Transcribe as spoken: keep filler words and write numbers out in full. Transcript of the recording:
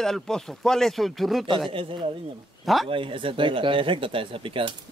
Al pozo. ¿Cuál es su, su ruta? Esa, esa es la línea. ¿Ah? Esa es, la, es recta, está esa picada.